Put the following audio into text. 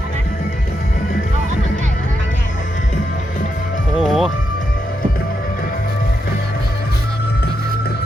เอาถังใหญ่ก็ได้ โอ้โห